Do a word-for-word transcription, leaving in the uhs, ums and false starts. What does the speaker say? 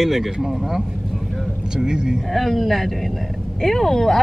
Nigga. Come on now. Too easy. I'm not doing that. Ew.